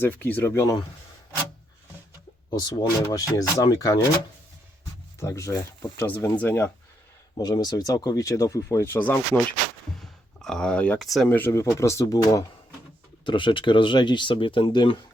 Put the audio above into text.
Zewki zrobioną osłonę właśnie z zamykaniem. Także podczas wędzenia możemy sobie całkowicie dopływ powietrza zamknąć. A jak chcemy, żeby po prostu było troszeczkę rozrzedzić sobie ten dym,